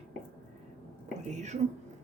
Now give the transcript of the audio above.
Поріжу.